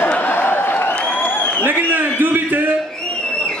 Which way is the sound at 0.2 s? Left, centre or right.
Left.